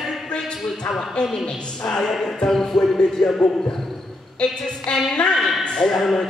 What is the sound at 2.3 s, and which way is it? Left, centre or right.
Music, centre.